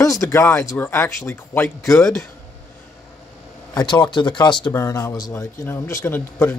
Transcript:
Because the guides were actually quite good, I talked to the customer and I was like, you know, I'm just going to put it